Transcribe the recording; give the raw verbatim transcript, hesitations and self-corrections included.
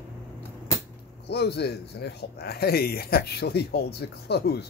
Closes, and it, hey, it actually holds it closed.